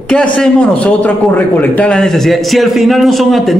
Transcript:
¿Qué hacemos nosotros con recolectar las necesidades si al final no son atendidas?